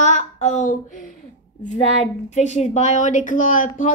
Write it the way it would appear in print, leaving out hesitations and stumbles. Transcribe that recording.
Uh-oh, that fish's bionic claw.